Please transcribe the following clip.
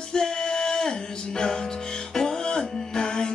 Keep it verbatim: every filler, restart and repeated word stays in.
There's not one night.